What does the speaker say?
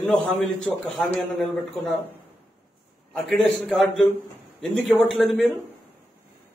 ఎన్నో హామీలు ఇచ్చి ఒక్క హామీ అన్న నిలబెట్టుకున్నారు. అక్రిడేషన్ కార్డులు ఎందుకు ఇవ్వట్లేదు మీరు?